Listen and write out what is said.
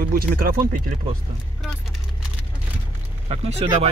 Вы будете микрофон петь или просто? Просто. Так, ну все, давай.